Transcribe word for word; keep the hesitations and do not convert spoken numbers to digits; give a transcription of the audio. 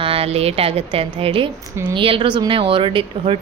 Late ಆಗುತ್ತೆ ಅಂತ ಹೇಳಿ ಎಲ್ಲರೂ ಸುಮ್ಮನೆ ಹೊರಡಿ. ಹೊರಟು.